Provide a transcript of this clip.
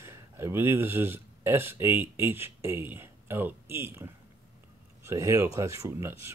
I believe this is Sahale. Sahale Classic Fruit Nuts.